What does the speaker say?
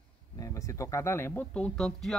Né? Vai ser tocada a lenha. Botou um tanto de